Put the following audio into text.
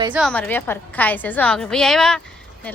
જો અમારે વેફર ખાય છે. જો આગળ ભાઈ આવ્યા. ને.